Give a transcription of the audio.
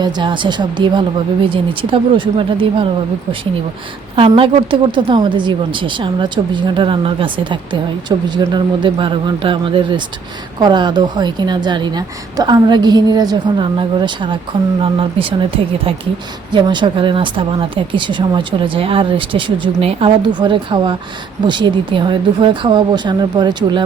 যা আছে সব দিয়ে ভালোভাবে ভেজে নিচ্ছি। তারপর রসুন বাটা দিয়ে ভালোভাবে কষিয়ে নিব। রান্না করতে করতে তো আমাদের জীবন শেষ। আমরা 24 ঘন্টা রান্নার কাছে থাকতে হয়। 24 ঘন্টার মধ্যে 12 ঘন্টা আমাদের রেস্ট করা আদৌ হয় কিনা জানি না। তো আমরা গৃহিণীরা যখন রান্না করে সারাক্ষণ রান্নার পিছনে থেকে থাকি, যেমন সকালে নাস্তা বানাতে কিছু সময় চলে যায়, আর রেস্টের সুযোগ নেই। আবার দুপুরে খাওয়া বসিয়ে দিতে হয়। দুপুরে খাওয়া বসানোর পরে চুলা